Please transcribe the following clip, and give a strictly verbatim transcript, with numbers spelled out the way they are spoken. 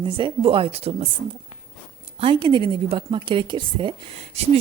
Bu ay tutulmasında. Ay geneline bir bakmak gerekirse şimdi.